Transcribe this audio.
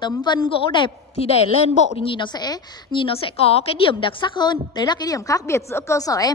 Tấm vân gỗ đẹp thì để lên bộ thì nhìn nó sẽ có cái điểm đặc sắc hơn. Đấy là cái điểm khác biệt giữa cơ sở em.